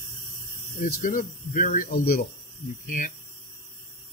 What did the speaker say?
And it's going to vary a little. You can't